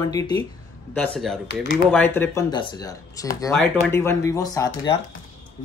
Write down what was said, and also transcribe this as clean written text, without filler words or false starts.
20T 10,000 रुपये, Vivo Y53 10,000, ठीक है। Y21 Vivo 7,000।